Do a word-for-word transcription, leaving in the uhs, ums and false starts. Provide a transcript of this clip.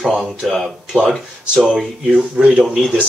Pronged uh, plug, so you really don't need this.